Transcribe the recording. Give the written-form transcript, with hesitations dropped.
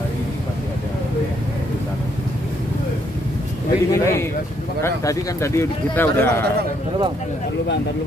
Hari ini pasti ada di sana. Jadi gini, kan tadi kita udah. Bang.